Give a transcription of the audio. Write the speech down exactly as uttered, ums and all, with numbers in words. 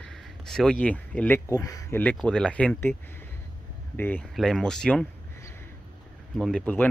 Se oye el eco, el eco de la gente, de la emoción, donde pues bueno.